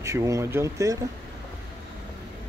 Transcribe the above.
21 a dianteira.